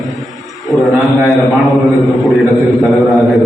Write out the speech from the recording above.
ஒரு 4000 மாணவர்கள் இருக்கக்கூடிய இடத்தில் தலைவராக.